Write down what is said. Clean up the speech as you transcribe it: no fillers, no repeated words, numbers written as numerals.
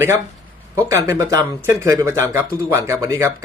ดีครับพบกันเป็นประจำเช่นเคยเป็นประจำครับทุกๆวันครับวันนี้ครับ